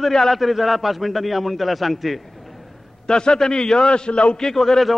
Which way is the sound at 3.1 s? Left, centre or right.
Left.